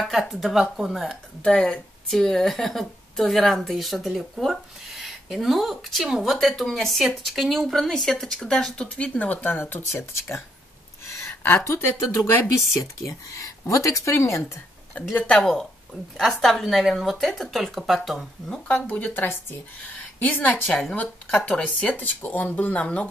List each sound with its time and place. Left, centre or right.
0.0 s speech: centre
1.4 s speech: centre; by 10.4 s left
11.6 s speech: left
15.1 s speech: centre
18.7 s a woman's voice: left